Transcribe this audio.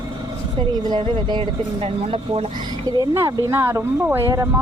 சரி, இதுலேருந்து விதை எடுத்து 2 3 போடலாம். இது என்ன அப்படின்னா ரொம்ப உயரமாக.